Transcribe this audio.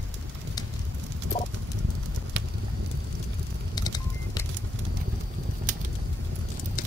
(no speech)